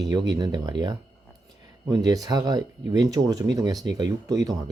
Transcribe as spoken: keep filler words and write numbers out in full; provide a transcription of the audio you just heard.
여기 있는데 말이야. 이제 사가 왼쪽으로 좀 이동했으니까 육도 이동하겠.